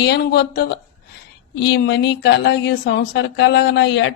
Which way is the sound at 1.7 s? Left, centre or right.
Left.